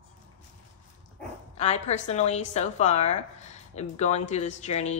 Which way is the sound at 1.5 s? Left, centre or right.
Left.